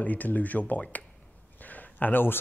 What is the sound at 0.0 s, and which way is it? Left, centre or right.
A man's voice, left.